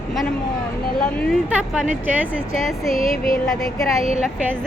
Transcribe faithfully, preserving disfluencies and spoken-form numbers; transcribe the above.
మనము నెలంతా పని చేసి చేసి వీళ్ళ దగ్గర వీళ్ళ.